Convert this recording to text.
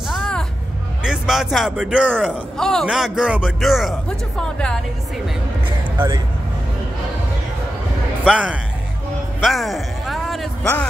This my type of girl. Oh. Not girl, but girl. Put your phone down. I need to see me. Fine. Fine. Fine as Fine.